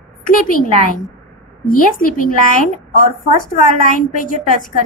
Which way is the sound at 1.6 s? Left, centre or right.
Left.